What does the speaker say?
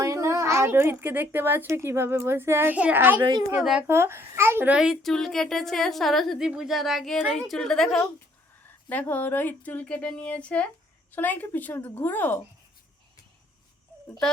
না। আর রোহিতকে দেখতে পাচ্ছ কিভাবে বসে আছে। আর রোহিতকে দেখো, রোহিত চুল কেটেছে সরস্বতী পূজার আগে। রোহিত চুলটা দেখো, দেখো রোহিত চুল কেটে নিয়েছে। শোনা, একটু পিছনে ঘুরো। তো।